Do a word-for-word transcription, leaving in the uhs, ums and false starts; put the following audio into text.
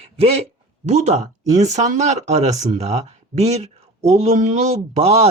Ve bu da insanlar arasında bir olumlu bağ.